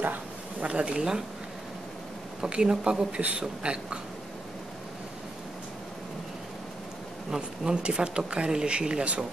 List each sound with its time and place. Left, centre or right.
0.0 s a sound: right
0.7 s speech: right
2.4 s speech: right
7.2 s speech: centre